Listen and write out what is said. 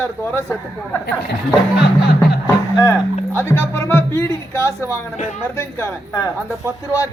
வர செத்து போனோம். அதுக்கப்புறமா பீடிக்கு காசு வாங்கின மிருதங்கக்காரன் அந்த 10 ரூபா.